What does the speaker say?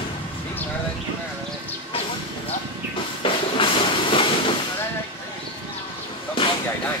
วิ่งมาเลยข้างหน้าเลย ต้องกล้องใหญ่ได้